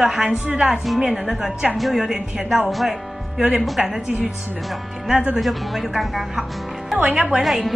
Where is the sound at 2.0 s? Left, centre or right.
Centre.